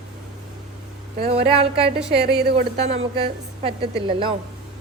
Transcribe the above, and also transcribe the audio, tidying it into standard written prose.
ഒരാൾക്കായിട്ട് share ചെയ്ത് കൊടുത്താൽ നമുക്ക് പറ്റത്തില്ലല്ലോ.